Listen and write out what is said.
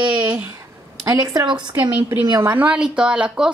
El extra box que me imprimió manual y toda la cosa.